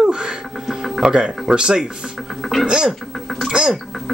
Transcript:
Okay, we're safe.